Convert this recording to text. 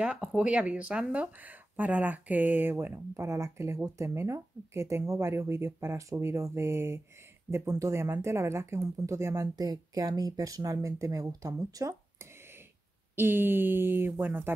Ya os voy avisando para las que, bueno, para las que les guste menos, que tengo varios vídeos para subiros de punto diamante. La verdad es que es un punto diamante que a mí personalmente me gusta mucho. Y bueno,